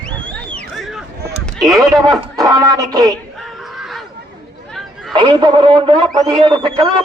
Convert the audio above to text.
ఏడవ స్థానానికి 5వ రౌండ్లో 17 సెకండ్లు.